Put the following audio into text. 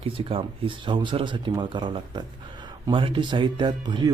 बाकीचे काम हे संसारासाठी मला करावं लागतात. मराठी साहित्यात भरीव.